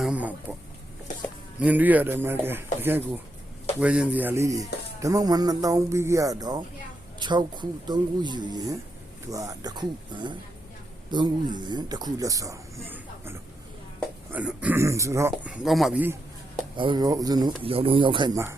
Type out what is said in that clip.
မ်းမှာပေါ့။မြင်တွေ့ရတယ်မယ်ကဲတကယ်ကိုဝယ်ချင်စရာလေးတွေဓမ္မမ2000ပြီးကြတော့6ခု3ခုယူရင်သူကတစ်ခုဟမ်3ခုယူရင်တစ်ခုလက်ဆောင်အဲ့လိုဆိုတော့ကောင်းပါပြီ။ဘာပဲပြောဦးဇင်းတို့ရောက်တော့ရောက်ခိုက်မှာ။